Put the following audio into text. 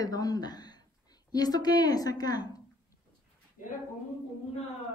Redonda. ¿Y esto qué es acá? Era como una.